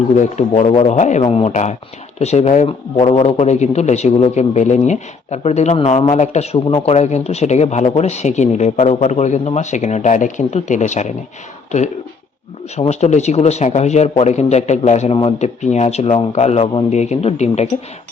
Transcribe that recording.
একটু বড় বড় হয় এবং মোটা হয়। তো সেইভাবে বড় বড় করে কিন্তু লেচিগুলোকে বেলে নিয়ে তারপরে দেখলাম নর্মাল একটা শুকনো কড়াই কিন্তু সেটাকে ভালো করে সেঁকে নিল, এপার ওপার করে কিন্তু মা সেঁকে নিল, ডাইরেক্ট কিন্তু তেলে ছাড়েনি। তো সমস্ত লেচিগুলো সেঁকা হয়ে যাওয়ার পরে কিন্তু একটা গ্লাসের মধ্যে পেঁয়াজ, লঙ্কা, লবণ দিয়ে কিন্তু ডিমটাকে।